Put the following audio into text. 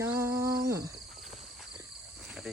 น้อง สวัสดี